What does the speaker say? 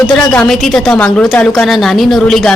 ગોધરા ગામેથી તથા માંગરોળ તાલુકાના નાની નરોલી ગામે.